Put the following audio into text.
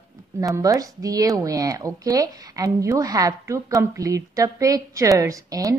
Numbers दिए हुए हैं। Okay, and you have to complete the pictures in